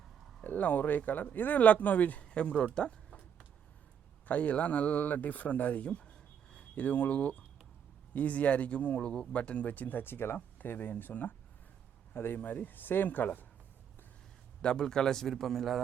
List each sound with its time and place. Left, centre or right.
0.4 s speech: left
2.3 s speech: left
4.3 s speech: left
6.5 s a sound: left
6.8 s speech: left
9.0 s a man's voice: centre
9.3 s speech: left
10.0 s speech: left
10.3 s speech: left
12.1 s speech: left
12.4 s speech: left
14.6 s a man's voice: centre